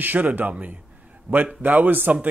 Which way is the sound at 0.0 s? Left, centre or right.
Right.